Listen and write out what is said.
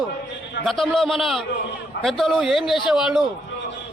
గతంలో మన పెద్దలు ఏం చేసేవాళ్ళు?